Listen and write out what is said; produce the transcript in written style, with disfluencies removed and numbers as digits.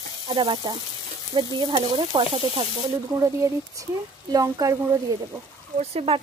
আদা বাটা। এবার দিয়ে ভালো করে কষাতে থাকবো। হলুদ গুঁড়ো দিয়ে দিচ্ছি, লঙ্কার গুঁড়ো দিয়ে দেবো। সর্ষে বাটা।